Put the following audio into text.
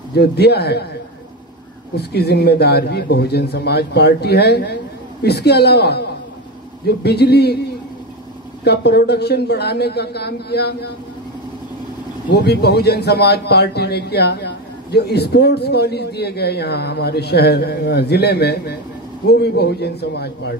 जो दिया है उसकी जिम्मेदार भी बहुजन समाज पार्टी है। इसके अलावा जो बिजली का प्रोडक्शन बढ़ाने का काम किया वो भी बहुजन समाज पार्टी ने किया। जो स्पोर्ट्स कॉलेज दिए गए यहाँ हमारे शहर जिले में, वो भी बहुजन समाज पार्टी।